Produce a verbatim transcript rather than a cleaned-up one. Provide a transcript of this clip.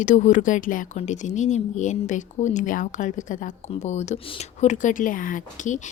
ಇದು ಹುರ್ಗಡ್ಲೆ ಹಾಕ್ಕೊಂಡಿದ್ದೀನಿ. ನಿಮ್ಗೆ ಏನು ಬೇಕು, ನೀವು ಯಾವ ಕಾಳು ಬೇಕಾದ್ರೆ ಹಾಕ್ಕೊಬೋದು. ಹುರ್ಗಡ್ಲೆ ಹಾಕಿ.